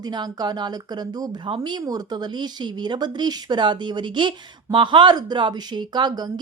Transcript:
ದಿನಾಂಕ 4ರಂದು ಬ್ರಾಹ್ಮಿ ಮುಹೂರ್ತದಲ್ಲಿ ಶ್ರೀ ವೀರಭದ್ರೇಶ್ವರ ದೇವರಿಗೆ ಮಹಾರುದ್ರಾಭಿಷೇಕ, ಗಂಗೆ.